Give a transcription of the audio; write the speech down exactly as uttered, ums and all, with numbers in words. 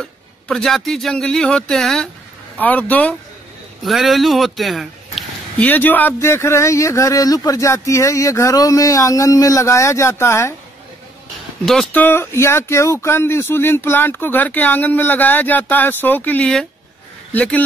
प्रजाति जंगली होते हैं और दो घरेलू होते हैं। ये जो आप देख रहे हैं ये घरेलू प्रजाति है, ये घरों में आंगन में लगाया जाता है। दोस्तों, यह केहू कंद इंसुलिन प्लांट को घर के आंगन में लगाया जाता है शो के लिए, लेकिन।